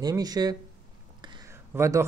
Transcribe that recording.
نمی‌شه و.